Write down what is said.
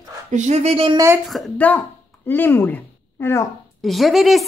Je vais les mettre dans les moules. Alors, je vais laisser